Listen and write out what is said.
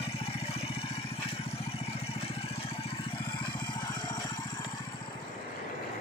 (no speech)